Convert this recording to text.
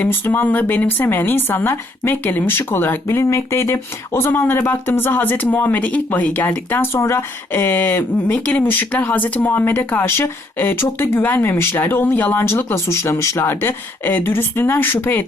Müslümanlığı benimsemeyen insanlar Mekkeli müşrik olarak bilinmekteydi. O zamanlara baktığımızda Hz. Muhammed'e ilk vahiy geldikten sonra Mekkeli müşrikler Hz. Muhammed'e karşı çok da güvenmemişlerdi. Onu yalancılıkla suçlamışlardı. Dürüstlüğünden şüphe.